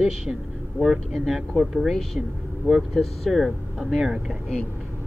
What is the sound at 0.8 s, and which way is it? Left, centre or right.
Speech, centre.